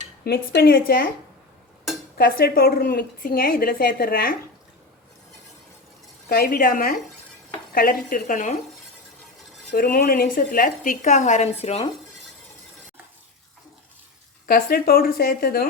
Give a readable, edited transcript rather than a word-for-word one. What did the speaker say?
Mix பண்ணி வச்ச custard powder மிக்சிங்கை இதில் சேர்த்துட்றேன். கைவிடாமல் கலரிட்டு இருக்கணும். ஒரு 3 நிமிஷத்தில் திக்காக ஆரம்பிச்சிரும். Custard powder சேர்த்ததும்.